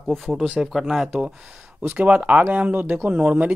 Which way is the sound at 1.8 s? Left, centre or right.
Right.